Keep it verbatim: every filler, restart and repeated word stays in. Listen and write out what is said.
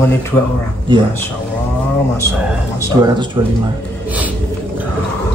Ini dua orang. Iya. Masya Allah, Masya Allah, Masya Allah. dua ratus dua puluh lima.